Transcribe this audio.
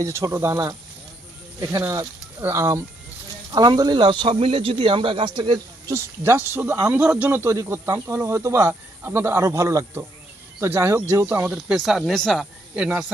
এই যে ছোট দানা, এখানে আম, আলহামদুলিল্লাহ সব মিলে যদি আমরা গাছটাকে জাস্ট শুধু আম ধরার জন্য তৈরি করতাম তাহলে হয়তোবা আপনাদের আরও ভালো লাগতো। তো যাই হোক, যেহেতু আমাদের পেশা নেশা এই নার্সারি।